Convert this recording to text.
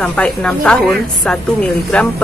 Sampai 6 tahun 1 mg.